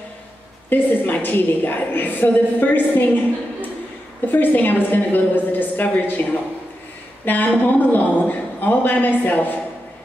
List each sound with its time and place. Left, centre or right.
0.7 s a woman's voice: left
4.3 s a woman's voice: left
7.2 s a woman's voice: left